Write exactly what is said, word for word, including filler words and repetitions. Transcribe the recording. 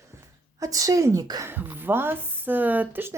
Отшельник, у вас е, тиждень.